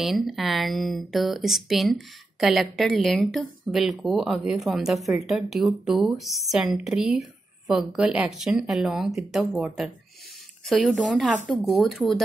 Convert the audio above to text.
And spin, collected lint will go away from the filter due to centrifugal action along with the water. So you don't have to go through the